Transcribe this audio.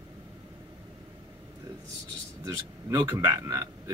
It's just, there's no combating that.